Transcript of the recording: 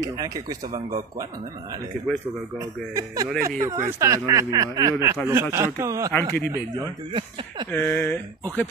Anche questo Van Gogh qua non è male. Anche questo Van Gogh non è mio, questo non è mio. Io lo faccio anche di meglio. Ho capito.